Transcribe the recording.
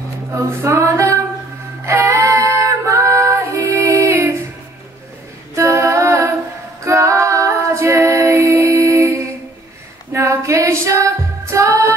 Ó fan liom ar mo thaobh do ghrá Dé. Nach é seo.